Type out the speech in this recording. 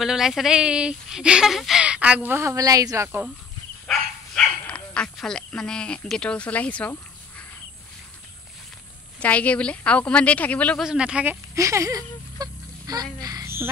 ওলাইছে দেই, আগবঢ়াবলৈ আহিছোঁ আকৌ আগফালে, মানে গেটৰ ওচৰলৈ আহিছোঁ আৰু যায়গৈ বোলে। আৰু অকণমান দেৰি থাকিবলৈ কৈছোঁ, নাথাকে।